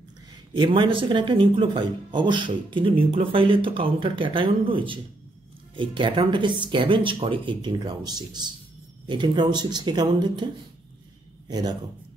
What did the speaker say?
F- এখানে একটা nucleophile অবশ্যই, কিন্তু নিউক্লিওফাইলের তো কাউন্টার ক্যাটায়ন রয়েছে। এই ক্যাটায়নটাকে স্ক্যাভেঞ্জ করে 18 ক্রাউন 6। 18 ক্রাউন 6কে কেমন দেখতে? এ দেখো।